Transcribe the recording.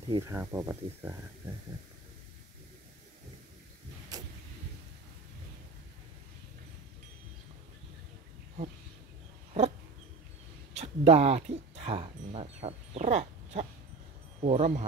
ที่ทางประวัติศาสตร์นะครับ รัชดาธิฐานนะครับ ราชวรมหา